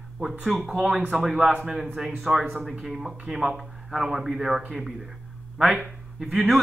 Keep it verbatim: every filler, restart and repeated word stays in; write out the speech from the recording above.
Or two, calling somebody last minute and saying, sorry, something came, came up, I don't wanna be there, I can't be there, right? If you knew